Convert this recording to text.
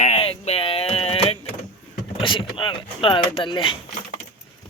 Bag రావే తల్లి.